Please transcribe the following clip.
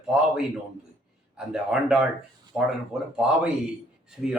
பாவை நோன்பு, அந்த ஆண்டாள் பாடல் போல பாவை ஸ்ரீ.